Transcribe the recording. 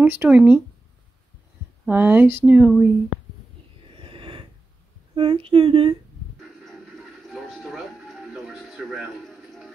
Stormy. Hi, Snowy. Hi, Kitty. Lawrence Durrell? Lawrence Durrell.